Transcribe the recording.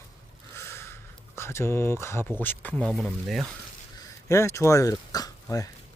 가져가 보고 싶은 마음은 없네요. 예, 좋아요. 이렇게. 예.